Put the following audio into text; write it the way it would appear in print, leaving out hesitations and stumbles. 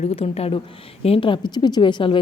అడుగుతుంటాడు. ఏంట్రా పిచ్చి పిచ్చి వేషాలు.